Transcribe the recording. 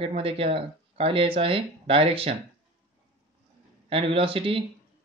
ब्रॅकेटमध्ये काय लिहायचं आहे? Direction and velocity.